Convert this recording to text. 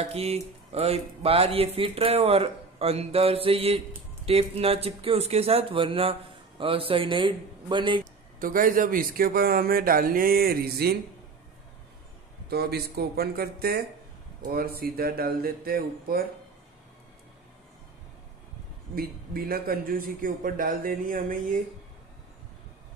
ताकि बाहर ये फिट रहे और अंदर से ये टेप ना चिपके उसके साथ, वरना सही नहीं बने। तो गाइज अब इसके ऊपर हमें डालनी है ये रिजिन। तो अब इसको ओपन करते हैं और सीधा डाल देते हैं ऊपर, बिना कंजूसी के ऊपर डाल देनी है हमें ये।